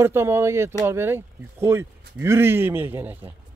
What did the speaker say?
Bir tomoniga e'tibor bering, qo'y yurib yemagan ekan.